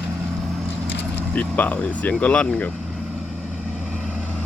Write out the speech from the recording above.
ปีเปล่าเสียงก็ลั่นครับ